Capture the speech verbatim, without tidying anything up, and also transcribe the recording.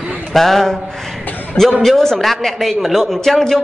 បាទ យប់យូរសម្រាប់អ្នកដេកមិនលក់។ អញ្ចឹងយប់